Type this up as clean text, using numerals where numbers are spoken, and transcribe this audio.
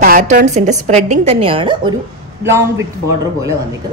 പാറ്റേൺസിന്റെ spreading തന്നെയാണ് ഒരു long width border പോലെ വന്നിരിക്കുന്നത്.